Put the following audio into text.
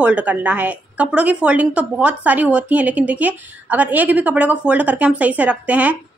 Fold करना है। कपड़ों की फोल्डिंग तो बहुत सारी होती है, लेकिन देखिए अगर एक भी कपड़े को फोल्ड करके हम सही से रखते हैं।